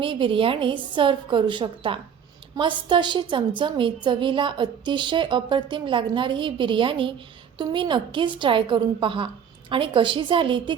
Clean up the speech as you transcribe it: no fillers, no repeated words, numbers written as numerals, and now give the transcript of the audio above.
बिर्याणी सर्व करू शकता. मस्त अशी चमचमीत, चवीला अतिशय अप्रतिम लागणारी ही बिर्याणी तुम्ही नक्कीच ट्राय करून पहा आणि कशी झाली ती.